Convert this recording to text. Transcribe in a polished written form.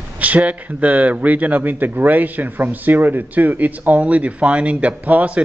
Check the region of integration from 0 to 2. It's only defining the positive.